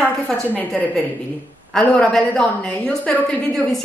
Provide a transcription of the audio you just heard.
Anche facilmente reperibili. Allora, belle donne, io spero che il video vi sia